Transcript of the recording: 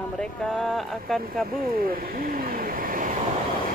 Mereka akan kabur.